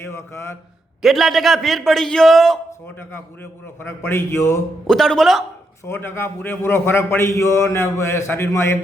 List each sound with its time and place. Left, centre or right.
0.0 s a man's voice: left
1.0 s a man's voice: centre
2.8 s a man's voice: left
4.9 s a man's voice: centre
5.8 s a man's voice: left